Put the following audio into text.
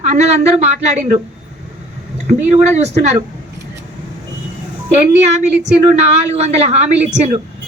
అన్నలందరూ మాట్లాడిండ్రు, మీరు కూడా చూస్తున్నారు. ఎన్ని హామీలు ఇచ్చిండ్రు? 400 హామీలు ఇచ్చిండ్రు.